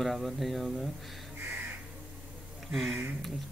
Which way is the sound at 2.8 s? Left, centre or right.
Right.